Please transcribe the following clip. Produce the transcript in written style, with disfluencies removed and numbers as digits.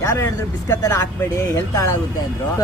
ಯಾರು ಹೇಳಿದ್ರು ಬಿಸ್ಕತ್ ಎಲ್ಲ ಹಾಕ್ಬೇಡಿ, ಹೆಲ್ತ್ ಹಾಳಾಗುತ್ತೆ ಅಂದ್ರು.